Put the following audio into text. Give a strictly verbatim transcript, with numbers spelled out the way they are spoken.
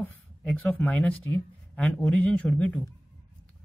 X of minus t and origin should be two.